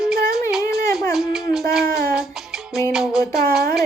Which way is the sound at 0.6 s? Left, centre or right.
Left.